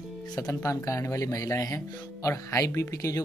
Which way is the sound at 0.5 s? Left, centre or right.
Left.